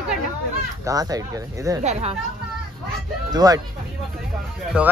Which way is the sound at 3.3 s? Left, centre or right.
Centre.